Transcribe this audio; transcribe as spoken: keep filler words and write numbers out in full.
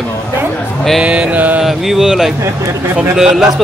And uh, we were like from the last.